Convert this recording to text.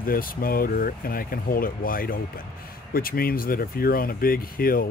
This motor, and I can hold it wide open, which means that if you're on a big hill